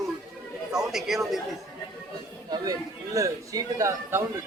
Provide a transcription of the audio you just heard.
Sound ಕೇಳೊಂದು ಇತ್ತು. ಅವೇ full ಶೀಟ್ದ sound.